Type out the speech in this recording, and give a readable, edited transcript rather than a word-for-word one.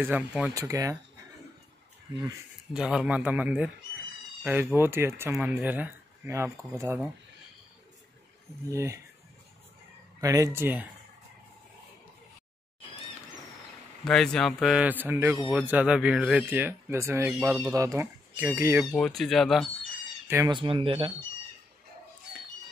हम पहुंच चुके हैं जावर माता मंदिर। गाइस बहुत ही अच्छा मंदिर है, मैं आपको बता दूं। ये गणेश जी हैं। गाइस यहाँ पे संडे को बहुत ज़्यादा भीड़ रहती है। वैसे मैं एक बात बता दूं, क्योंकि ये बहुत ही ज़्यादा फेमस मंदिर है।